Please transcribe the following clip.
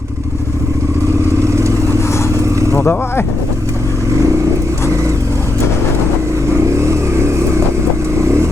Ну давай.